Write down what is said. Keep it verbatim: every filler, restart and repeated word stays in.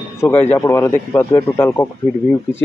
Show guys, ଆପଣମାନେ ଦେଖିପାରୁଥିବେ total cockpit view କିଛି।